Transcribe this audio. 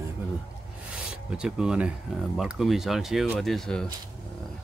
그래서 어쨌건 간에 말끔히 잘 제거가 돼서.